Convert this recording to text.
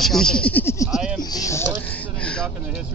I am the worst sitting duck in the history.